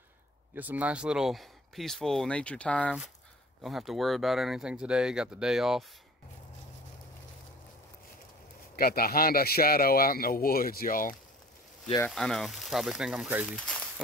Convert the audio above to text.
Get some nice little peaceful nature time. Don't have to worry about anything today. Got the day off. Got the Honda Shadow out in the woods, y'all. Yeah, I know. Probably think I'm crazy.